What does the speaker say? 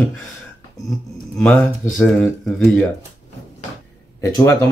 Más sencilla. Lechuga, tomate.